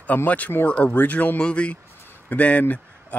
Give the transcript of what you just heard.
A much more original movie than